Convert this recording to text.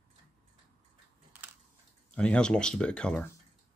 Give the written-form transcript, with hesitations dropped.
And he has lost a bit of colour.